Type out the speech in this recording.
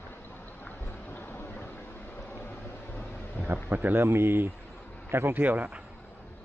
นะครับก็จะเริ่มมี นักท่องเที่ยวแล้ว